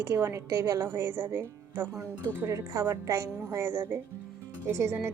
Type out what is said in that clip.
অনেকটাই বেলা হয়ে যাবে, তখন দুপুরের খাবার টাইম হয়ে যাবে। তো সেই জন্য।